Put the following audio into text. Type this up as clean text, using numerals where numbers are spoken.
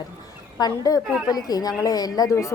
പണ്ട് പൂപ്പൊലിക്ക് ഞങ്ങൾ എല്ലാ ദിവസവും.